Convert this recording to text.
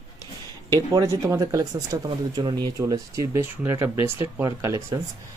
এরপরে যে তোমাদের কালেকশনসটা তোমাদের জন্য নিয়ে চলে এসেছি, বেশ সুন্দর একটা ব্রেসলেট পরার কালেকশনস।